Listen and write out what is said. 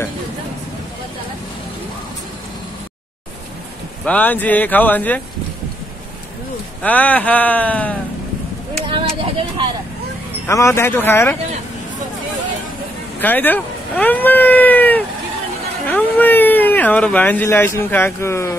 भान्जी खाऊ भान्जी। आहा आमा देखाइदेऊ खाएर खाइदेऊ। आमै आमै हाम्रो भान्जीले आइसक्रिम खाएको।